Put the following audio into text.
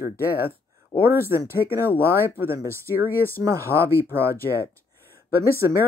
Death, orders them taken alive for the mysterious Mojave Project. But Miss America